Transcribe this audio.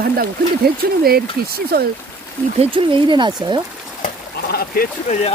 한다고. 근데 배추는 왜 이렇게 씻어? 이 배추를 왜 이래 놨어요? 아, 배추를.